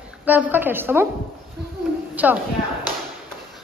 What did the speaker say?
Galera, vou ficar quieto, tá bom? Tchau.